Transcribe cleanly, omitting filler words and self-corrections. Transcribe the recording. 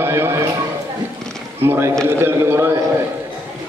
Morai kele telki woroe.